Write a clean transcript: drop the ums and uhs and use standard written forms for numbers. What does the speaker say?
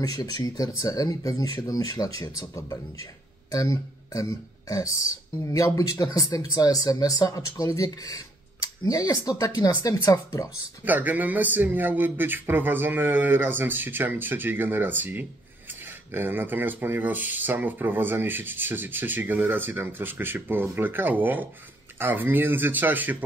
Się przy literce M i pewnie się domyślacie, co to będzie. MMS. Miał być to następca SMS-a, aczkolwiek nie jest to taki następca wprost. Tak, MMS-y miały być wprowadzone razem z sieciami trzeciej generacji. Natomiast ponieważ samo wprowadzanie sieci trzeciej generacji tam troszkę się poodwlekało, a w międzyczasie